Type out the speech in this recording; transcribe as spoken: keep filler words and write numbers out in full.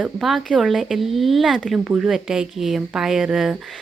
ബാക്കിയുള്ള എല്ലാത്തിലും പുഴു അറ്റാക്ക് ചെയ്യും. പയറ്.